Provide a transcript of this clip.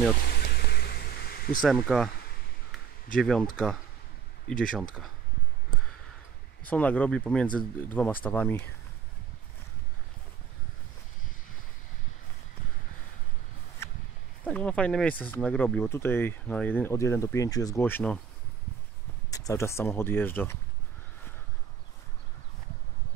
Ósemka, dziewiątka i dziesiątka. Są na grobli pomiędzy dwoma stawami. Tak, no fajne miejsce są na grobli, bo tutaj od 1 do 5 jest głośno. Cały czas samochody jeżdżą.